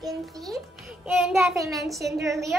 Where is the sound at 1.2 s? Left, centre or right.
Centre.